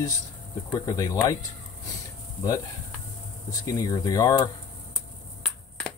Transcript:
The quicker they light, but the skinnier they are,